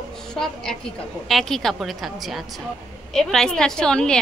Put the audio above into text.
সব একই কাপড়, একই কাপড়ে থাকছে। আচ্ছা, প্রাইস থাকছে অনলি।